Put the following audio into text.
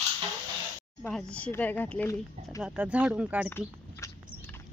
भाजी शिजाय घातलेली, चला आता झाडून काढते.